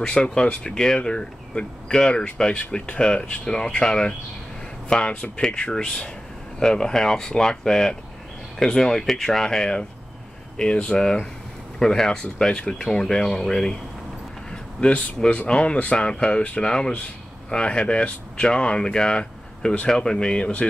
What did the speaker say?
Were so close together, the gutters basically touched, and I'll try to find some pictures of a house like that, because the only picture I have is where the house is basically torn down already. This was on the signpost, and I had asked John, the guy who was helping me, it was